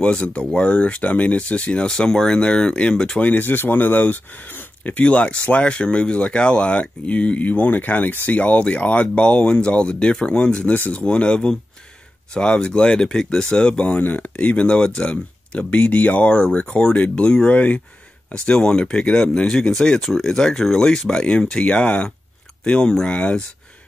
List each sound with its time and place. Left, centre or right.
0.0 s speech: centre
3.2 s speech: left